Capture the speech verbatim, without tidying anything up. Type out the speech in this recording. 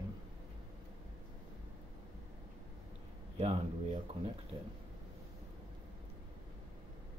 Yeah, and we are connected.